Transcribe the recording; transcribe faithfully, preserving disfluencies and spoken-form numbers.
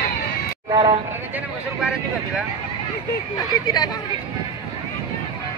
Sekarang. Rencana mau suruh badan juga bilang. Tapi tidak lari.